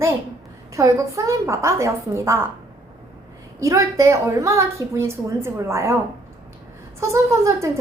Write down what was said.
결국 승인받아 내었습니다. 이럴 때 얼마나 기분이 좋은지 몰라요. 서준컨설팅.